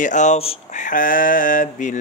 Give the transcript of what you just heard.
Ashabil.